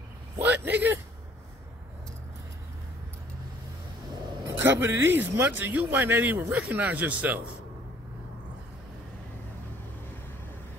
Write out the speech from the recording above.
What, nigga? A couple of these months and you might not even recognize yourself.